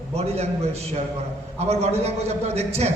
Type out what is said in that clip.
Body language share করা। আমার body language আপনারা দেখছেন?